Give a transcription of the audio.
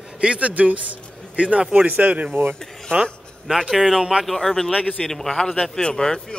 He's the deuce. He's not 47 anymore. Huh? Not carrying on Michael Irvin legacy anymore. How does that feel, Bird?